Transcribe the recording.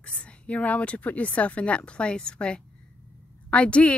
You're able to put yourself in that place where I did.